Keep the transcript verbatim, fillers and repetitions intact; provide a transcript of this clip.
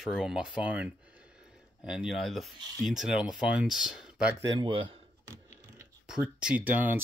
Through on my phone. And, you know, the, the internet on the phones back then were pretty darn